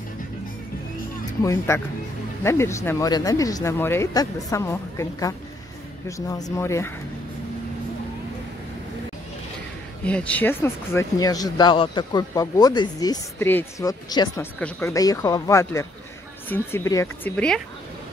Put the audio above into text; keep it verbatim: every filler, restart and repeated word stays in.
Будем так. Набережное море, набережное море. И так до самого конька Южного взморья. Я, честно сказать, не ожидала такой погоды здесь встретить. Вот честно скажу, когда ехала в Адлер в сентябре-октябре,